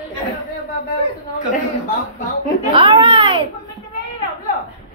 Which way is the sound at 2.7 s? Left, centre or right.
Centre.